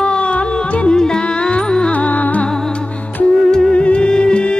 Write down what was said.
មចិន្តា។